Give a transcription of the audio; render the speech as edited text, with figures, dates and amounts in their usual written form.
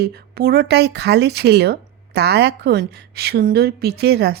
পুরোটাই খালি ছিল, তা এখন সুন্দর পিচের রাস্তা।